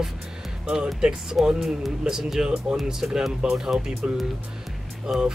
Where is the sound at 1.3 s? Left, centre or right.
Centre.